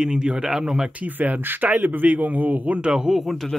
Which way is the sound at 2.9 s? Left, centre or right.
Centre.